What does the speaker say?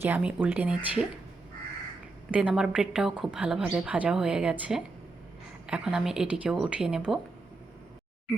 আমি উল্টে নিচ্ছি। দেন আমার ব্রেডটাও খুব ভালোভাবে ভাজা হয়ে গেছে। এখন আমি এটিকেও উঠিয়ে নেব।